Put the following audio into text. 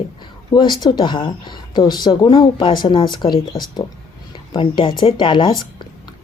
वस्तुतः तो सगुण उपासनाच करीत असतो, पण त्याचे त्यालाच.